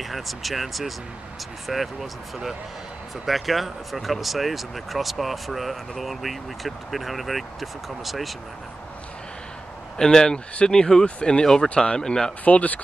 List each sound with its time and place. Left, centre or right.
0.0 s speech: centre
9.9 s speech: centre
12.4 s speech: left